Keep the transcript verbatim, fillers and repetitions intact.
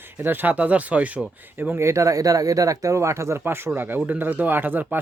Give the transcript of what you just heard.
এটা সাত হাজার ছয়শো এবং এটা এটা এটা রাখতে পারবো আট হাজার পাঁচশো টাকা। উডেনটা রাখতে পারবো আট হাজার।